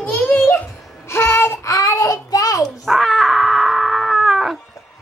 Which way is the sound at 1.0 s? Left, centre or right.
Left.